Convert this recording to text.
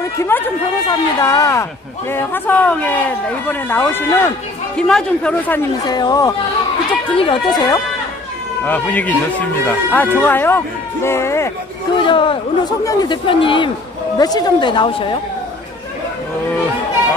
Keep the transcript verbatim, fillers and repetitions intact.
우리 김하중 변호사입니다. 예, 화성에 이번에 나오시는 김하중 변호사님이세요. 그쪽 분위기 어떠세요? 아, 분위기 좋습니다. 아, 좋아요? 네. 그, 저, 오늘 송영길 대표님 몇 시 정도에 나오셔요? 어,